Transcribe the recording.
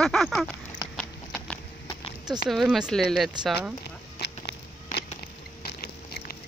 To si vymysleli, co?